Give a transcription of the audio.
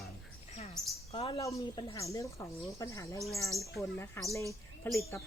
ค่ะ ก็เรามีปัญหาเรื่องของปัญหาแรงงานคนนะคะ ในผลิต